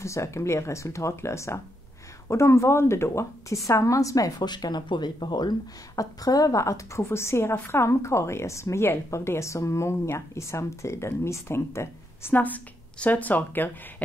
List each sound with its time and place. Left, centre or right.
0.0 s a woman's voice: left
4.4 s speech: left
5.9 s a woman's voice: left
12.4 s a woman's voice: centre